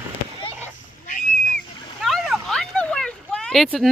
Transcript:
Now your underwear's wet. It's